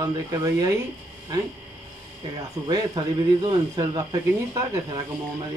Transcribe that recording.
Grande que veis ahí, ¿eh? Que a su vez está dividido en celdas pequeñitas, que será como medio.